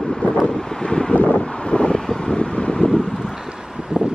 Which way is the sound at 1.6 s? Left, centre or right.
Left.